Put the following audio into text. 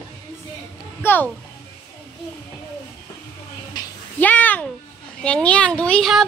Go. Yang! Yang Yang, do we have